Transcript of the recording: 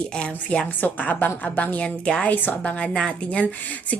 Fyang. So kaabang-abang yan, guys. So abangan natin yan.